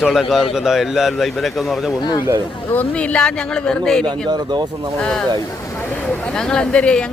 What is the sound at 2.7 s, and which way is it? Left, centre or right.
A man's voice, left.